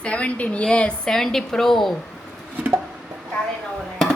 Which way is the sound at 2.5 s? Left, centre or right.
Right.